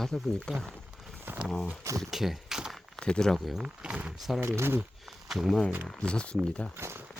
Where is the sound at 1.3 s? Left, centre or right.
Right.